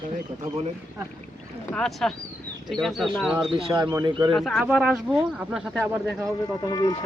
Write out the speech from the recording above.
কথা বলেন। আচ্ছা ঠিক আছে, না শোনার বিষয় মনে করেন। আচ্ছা, আবার আসবো আপনার সাথে, আবার দেখা হবে, কথা হবে।